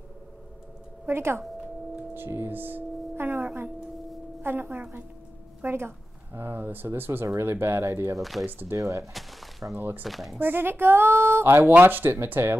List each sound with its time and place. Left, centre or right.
1.0 s speech: right
2.1 s singing bowl: right
4.4 s a woman's voice: right
8.2 s speech: centre
8.6 s speech: right
9.1 s a sound: centre
9.8 s speech: right
10.0 s speech: centre
10.4 s speech: right